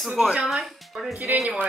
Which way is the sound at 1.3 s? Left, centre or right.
Right.